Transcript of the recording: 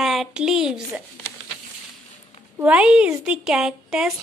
Flat leaves. Why is the cactus